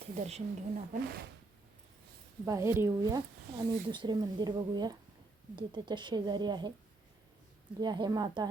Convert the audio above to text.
दर्शन घेऊन आपण बाहेर येऊया आणि दुसरे मंदिर बघूया, जे त्याच्या शेजारी आहे, जे आहे माता.